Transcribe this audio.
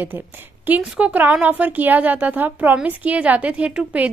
थे। किंग्स को crown offer किया जाता था, प्रॉमिस किए जाते थे टू पे।